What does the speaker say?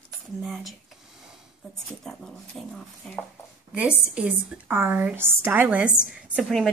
It's the magic. Let's get that little thing off there. This is our stylus. So pretty much.